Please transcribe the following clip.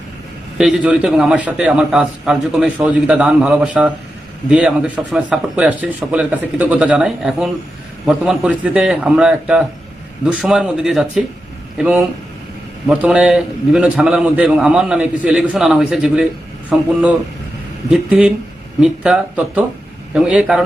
পেজে জড়িত এবং আমার সাথে আমার কাজ কার্যক্রমে সহযোগিতা, দান, ভালোবাসা দিয়ে আমাকে সবসময় সাপোর্ট করে আসছে, সকলের কাছে কৃতজ্ঞতা জানাই। এখন বর্তমান পরিস্থিতিতে আমরা একটা দুঃসময়ের মধ্যে দিয়ে যাচ্ছি এবং বর্তমানে বিভিন্ন ঝামেলার মধ্যে এবং আমার নামে কিছু এলিগেশন আনা হয়েছে যেগুলি সম্পূর্ণ ভিত্তিহীন, মিথ্যা তথ্য এবং এর কারণে।